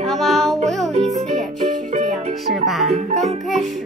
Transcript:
妈妈，我有一次也是这样，是吧？刚开始。